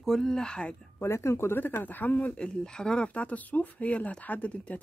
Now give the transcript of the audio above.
كل حاجة، ولكن قدرتك على تحمل الحرارة بتاعة الصوف هي اللي هتحدد انت.